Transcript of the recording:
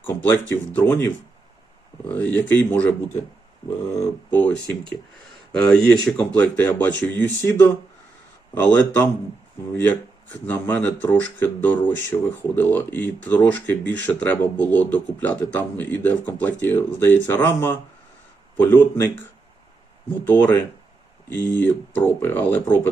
Комплектів дронів, який може бути по сімки. Є ще комплекти, я бачив Юсідо, але там, як на мене, трошки дорожче виходило і трошки більше треба було докупляти. Там іде в комплекті, здається, рама, польотник, мотори і пропи. Але пропи